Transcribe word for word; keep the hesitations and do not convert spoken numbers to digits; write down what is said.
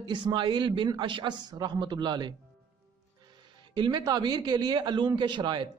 इस्माइल बिन अशअस रहमतुल्लाह अलैह। इल्म ताबीर के लिए उलूम के शराइत।